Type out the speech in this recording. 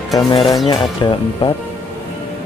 Kameranya ada 4.